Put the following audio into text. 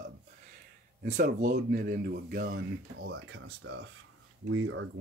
Instead of loading it into a gun, all that kind of stuff, we are